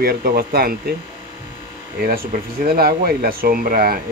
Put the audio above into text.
Cubierto bastante la superficie del agua y la sombra.